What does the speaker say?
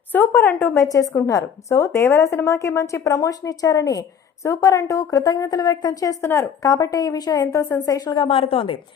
Super అంటూ మెచ్చేసుకుంటున్నారు. So దేవర సినిమాకి మంచి ప్రమోషన్ ఇచ్చారని సూపర్ అంటూ కృతజ్ఞతలు వ్యక్తం చేస్తున్నారు. కాబట్టి ఈ విషయం ఎంతో సెన్సేషనల్ గా మారుతోంది.